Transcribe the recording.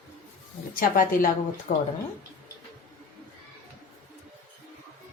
చపాతీలాగా ఒత్తుకోవడమే.